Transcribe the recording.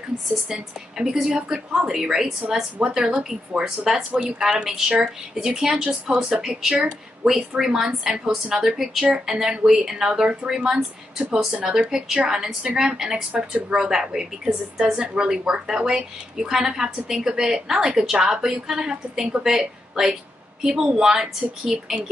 Consistent and because you have good quality, right? So that's what they're looking for. So that's what you gotta make sure is you can't just post a picture, wait 3 months and post another picture, and then wait another 3 months to post another picture on Instagram and expect to grow that way, because it doesn't really work that way. You kind of have to think of it not like a job, but you kind of have to think of it like people want to keep engaged.